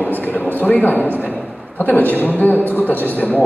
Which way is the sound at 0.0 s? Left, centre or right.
Left.